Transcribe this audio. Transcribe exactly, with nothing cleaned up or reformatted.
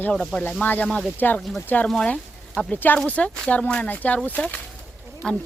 एवढा पडलाय. माझ्या मागे चार चार मोळ्या, आपले चार उस, चार मोळ्या नाही, चार उस आणि.